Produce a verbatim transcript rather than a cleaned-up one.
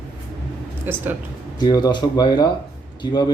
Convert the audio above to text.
Start. প্রিয় দর্শক ভাইয়েরা, কীভাবে।